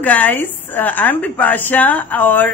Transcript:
Guys, I am Bipasha और।